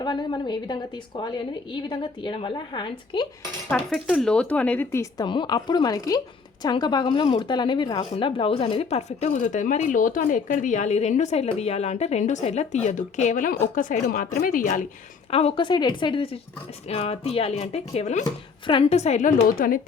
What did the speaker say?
అనేది మనం ఏ విధంగా తీసుకోవాలి అనేది ఈ విధంగా తీయడం వల్ల హ్యాండ్స్కి పర్ఫెక్ట్ లోతు అనేది తీస్తాము. అప్పుడు మనకి చంక భాగంలో ముడతలు అనేవి రాకుండా బ్లౌజ్ అనేది పర్ఫెక్ట్గా కుదురుతుంది. మరి లోతు అనేది ఎక్కడ తీయాలి? రెండు సైడ్ల తీయాలా అంటే రెండు సైడ్ల తీయద్దు, కేవలం ఒక్క సైడ్ మాత్రమే తీయాలి. ఆ ఒక్క సైడ్ ఎటు సైడ్ తీయాలి అంటే కేవలం ఫ్రంట్ సైడ్లో లోతు అనేది.